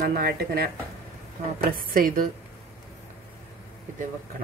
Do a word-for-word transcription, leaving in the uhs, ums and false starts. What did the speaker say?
നന്നായിട്ട് ഇങ്ങനെ പ്രസ് ചെയ്ത് ഇത് വെക്കണം.